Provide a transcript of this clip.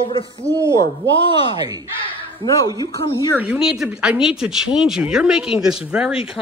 Over the floor. Why? No, you come here. You need to. I need to change you. You're making this very